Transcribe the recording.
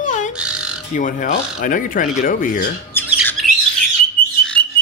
On. You want help? I know you're trying to get over here.